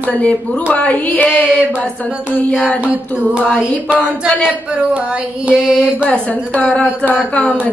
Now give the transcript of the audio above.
चले पुरवाई ये बसंत की या ऋतु आई, पवन चले पुरवाई ये बसंत का राजा काम।